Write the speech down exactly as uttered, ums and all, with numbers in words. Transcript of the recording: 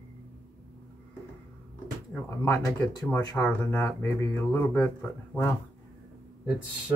You know, I might not get too much hotter than that, maybe a little bit, but well, it's.